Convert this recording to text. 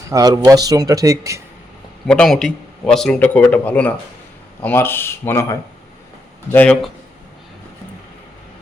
আর ওয়াশরুমটা ঠিক মোটামুটি, ওয়াশরুমটা খুব একটা ভালো না আমার মনে হয়। যাই হোক।